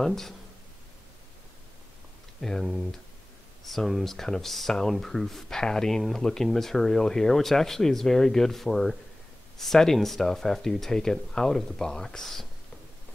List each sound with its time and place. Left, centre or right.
0.0 s speech: centre
2.6 s speech: centre